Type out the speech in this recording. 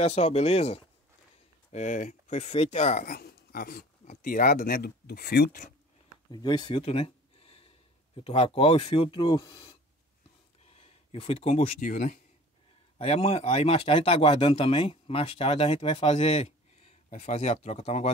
Pessoal, beleza? Foi feita a tirada, né, do filtro. Os dois filtros, né? Filtro Racor e filtro combustível, né? Aí mais tarde a gente tá aguardando também. Mais tarde a gente vai fazer a troca. Estamos aguardando.